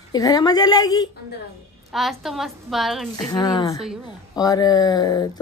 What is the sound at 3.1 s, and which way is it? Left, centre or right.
A woman's voice, centre.